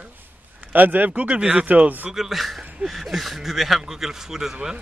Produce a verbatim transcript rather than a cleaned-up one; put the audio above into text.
And they have Google They have visitors. Google. Do they have Google food as well?